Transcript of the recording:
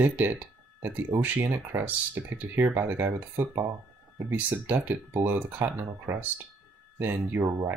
Predicted that the oceanic crust, depicted here by the guy with the football, would be subducted below the continental crust, then you're right.